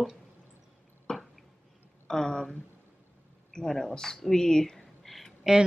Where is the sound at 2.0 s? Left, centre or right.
Centre.